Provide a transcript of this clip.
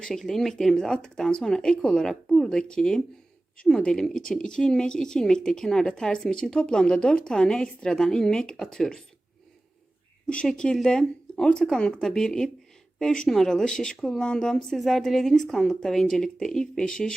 Şekilde ilmeklerimizi attıktan sonra ek olarak buradaki şu modelim için 2 ilmek, 2 ilmek de kenarda tersim için toplamda 4 tane ekstradan ilmek atıyoruz. Bu şekilde orta kalınlıkta bir ip ve 3 numaralı şiş kullandım. Sizler dilediğiniz kalınlıkta ve incelikte ip ve şiş.